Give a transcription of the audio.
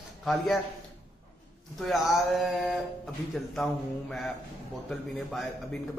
खा लिया है। तो यार अभी चलता हूँ मैं बोतल पीने बाहर। अभी इनका।